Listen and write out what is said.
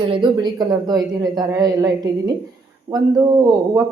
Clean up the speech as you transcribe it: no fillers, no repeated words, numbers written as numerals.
ಎಳೆದು ಬಿಳಿ ಕಲರ್ದು 5 ಎಳೆ ದಾರ ಎಲ್ಲ ಇಟ್ಟಿದ್ದೀನಿ. ಒಂದು ಹೂವು.